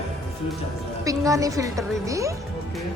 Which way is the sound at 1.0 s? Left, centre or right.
Centre.